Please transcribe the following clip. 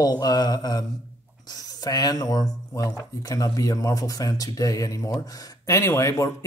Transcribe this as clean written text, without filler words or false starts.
Fan, or, well, you cannot be a Marvel fan today anymore. Anyway, but